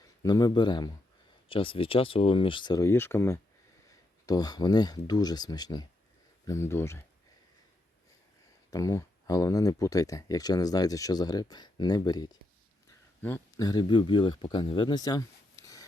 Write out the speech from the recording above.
Но ми беремо час від часу між сироїжками, то вони дуже смачні. Прям дуже. Тому головне, не путайте. Якщо не знаєте, що за гриб, не беріть. Ну, грибів білих поки не виднося.